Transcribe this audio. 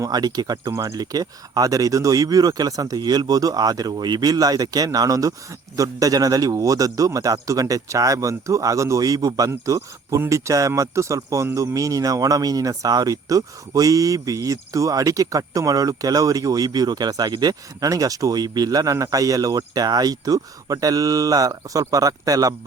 ಅಡಿಕೆ ಕಟ್ಟು ಮಾಡಲಿಕ್ಕೆ. ಆದರೆ ಇದೊಂದು ಒಯ್ಬಿರುವ ಕೆಲಸ ಅಂತ ಹೇಳ್ಬೋದು, ಆದರೆ ಒಯ್ಬಿಲ್ಲ ಇದಕ್ಕೆ. ನಾನೊಂದು ದೊಡ್ಡ ಜನದಲ್ಲಿ ಹೋದದ್ದು, ಮತ್ತು 10 ಗಂಟೆ ಚಾಯ್ ಬಂತು, ಆಗೊಂದು ಒಯ್ಬು ಬಂತು. ಪುಂಡಿ ಚಾಯ್ ಮತ್ತು ಸ್ವಲ್ಪ ಒಂದು ಮೀನಿನ ಒಣ ಮೀನಿನ ಸಾರು ಇತ್ತು, ಒಯ್ಬಿ ಇತ್ತು. ಅಡಿಕೆ ಕಟ್ಟು ಮಾಡಲು ಕೆಲವರಿಗೆ ಒಯ್ಬಿರುವ ಕೆಲಸ ಆಗಿದೆ, ನನಗೆ ಅಷ್ಟು ಒಯ್ಬಿಲ್ಲ. ನನ್ನ ಕೈಯೆಲ್ಲ ಹೊಟ್ಟೆ ಆಯಿತು, ಹೊಟ್ಟೆಲ್ಲ ಸ್ವಲ್ಪ ರಕ್ತ ಎಲ್ಲ.